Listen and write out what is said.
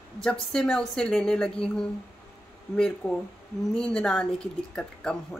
जब से मैं उसे लेने लगी हूँ मेरे को नींद ना आने की दिक्कत कम होने।